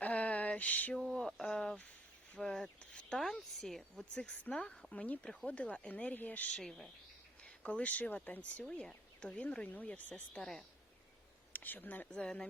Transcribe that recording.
Що в танці, в цих снах мені приходила енергія Шиви. Коли Шива танцює, то він руйнує все старе, щоб на